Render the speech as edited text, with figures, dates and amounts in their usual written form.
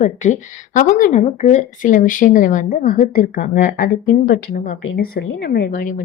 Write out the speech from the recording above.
பற்றி அவங்க நமக்கு சில விஷயங்களை வந்து வகுத்திருக்காங்க, அதை பின்பற்றணும் அப்படின்னு சொல்லி நம்ம வழிமுறை.